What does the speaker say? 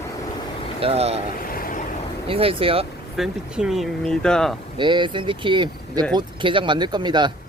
자, 인사해주세요. 샌디킴입니다. 네, 샌디킴. 이제 네. 곧 게장 만들 겁니다.